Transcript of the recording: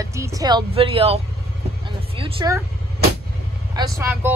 A detailed video in the future. I just want to go